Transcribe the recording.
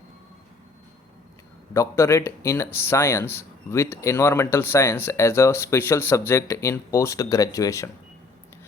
Doctorate in Science with Environmental Science as a special subject in post graduation.